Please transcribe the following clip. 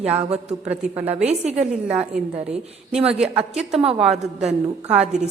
ಯಾವತ್ತೂ ಪ್ರತಿಫಲವೇ ಸಿಗಲಿಲ್ಲ ಎಂದರೆ ನಿಮಗೆ ಅತ್ಯುತ್ತಮವಾದುದನ್ನು ಕಾದಿರಿಸಿ.